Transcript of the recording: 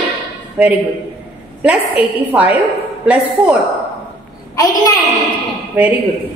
Very good. Plus 85 plus 4. 89. Very good.